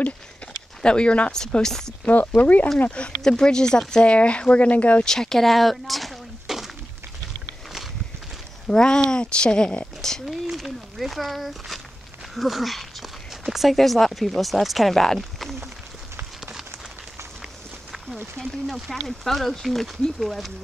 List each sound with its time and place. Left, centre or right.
0.8 s speech: centre
1.3 s speech: centre
2.0 s speech: left
5.0 s speech: centre
8.6 s speech: centre
10.4 s speech: centre
17.9 s a sound: centre
18.4 s speech: centre